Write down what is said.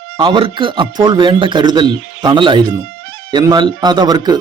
അവർക്ക് അപ്പോൾ വേണ്ട കരുതൽ തണലായിരുന്നു. എന്നാൽ അതവർക്ക്